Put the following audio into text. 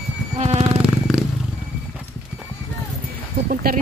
Pupunta rin.